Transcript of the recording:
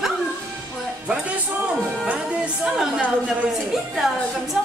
Ouais. 20 décembre, 20 décembre. Ah, mais on a bossé vite là, comme ça.